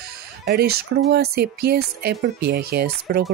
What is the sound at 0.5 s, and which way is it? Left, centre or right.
Speech, right.